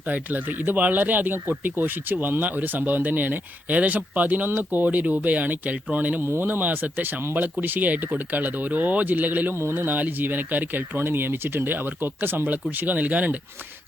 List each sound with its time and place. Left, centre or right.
0.0 s speech: right
6.2 s speech: right
6.5 s speech: right